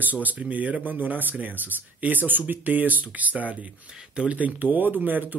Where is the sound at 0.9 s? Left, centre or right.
Right.